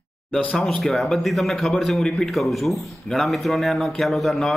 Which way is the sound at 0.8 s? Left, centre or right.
Centre.